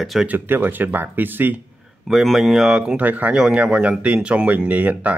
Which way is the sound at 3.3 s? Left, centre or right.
Centre.